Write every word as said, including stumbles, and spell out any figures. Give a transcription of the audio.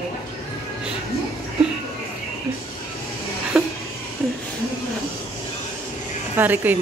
Pare ko.